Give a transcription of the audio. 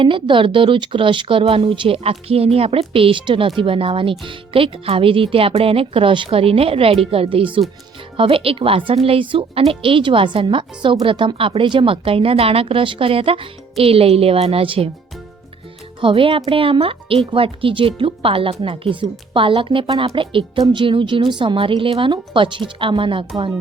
એને દરદરું જ ક્રશ કરવાનું છે, આખી એની આપણે પેસ્ટ નથી બનાવવાની. કંઈક આવી રીતે આપણે એને ક્રશ કરીને રેડી કરી દઈશું. હવે એક વાસણ લઈશું અને એ જ વાસણમાં સૌપ્રથમ આપણે જે મકાઈના દાણા ક્રશ કર્યા હતા એ લઈ લેવાના છે. હવે આપણે આમાં એક વાટકી જેટલું પાલક નાખીશું. પાલકને પણ આપણે એકદમ ઝીણું ઝીણું સમારી લેવાનું, પછી જ આમાં નાખવાનું.